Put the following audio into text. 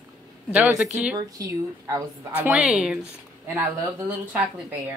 Those are cute. Super cute. I twins. And I love the little chocolate bear.